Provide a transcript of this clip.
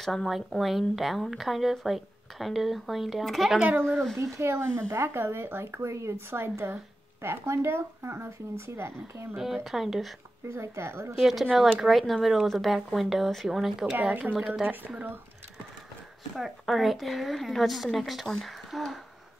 I'm like laying down, kind of laying down. It's kind of got a little detail in the back of it, like where you would slide the back window. I don't know if you can see that in the camera. Yeah, kind of. There's like that little. You have to know, like right in the middle of the back window if you want to go back and look at that. Little part. All right. There, what's the next one? Oh.